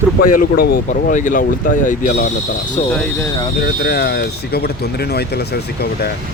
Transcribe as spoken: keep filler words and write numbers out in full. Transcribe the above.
ರೂಪಾಯಿಯಲ್ಲೂ ಕೂಡ ಓ, ಪರವಾಗಿಲ್ಲ, ಉಳಿತಾಯ ಇದೆಯಲ್ಲ ಅನ್ನೋ ಥರ. ಸೊ ಇದೆ. ಅದ್ರ ಹತ್ರ ಸಿಕ್ಕಾಪಟ್ಟೆ ತೊಂದರೆನೂ ಆಯ್ತಲ್ಲ ಸರ್, ಸಿಕ್ಕಾಪಟ್ಟೆ.